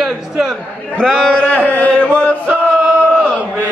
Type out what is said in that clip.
Prøver det heim og.